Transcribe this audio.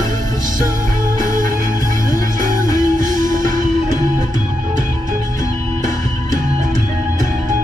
伤害和距离。